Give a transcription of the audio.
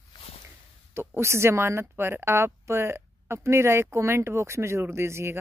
तो उस जमानत पर आप अपनी राय कमेंट बॉक्स में ज़रूर दीजिएगा।